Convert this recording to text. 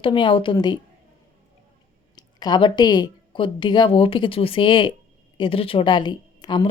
అవుతుంది. కాబట్టి కొద్దిగా ఓపిక చూసే ఎదురు చూడాలి.